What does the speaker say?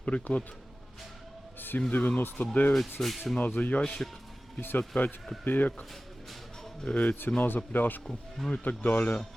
Наприклад, 7,99 це ціна за ящик, 55 копійок ціна за пляшку, ну і так далі.